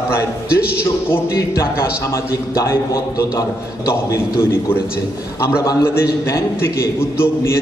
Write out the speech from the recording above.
প্রায় 150 কোটি টাকা সামাজিক দায়বদ্ধতার তহবিল তৈরি করেছে। আমরা বাংলাদেশ ব্যাংক থেকে উদ্যোগ নিয়ে।